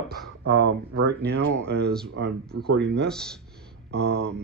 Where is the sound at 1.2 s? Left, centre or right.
Right.